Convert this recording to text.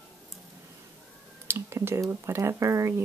You can do whatever you